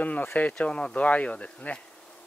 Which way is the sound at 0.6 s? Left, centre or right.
Centre.